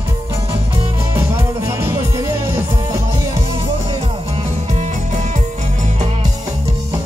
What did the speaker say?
Para los amigos que vienen de Santa María, California.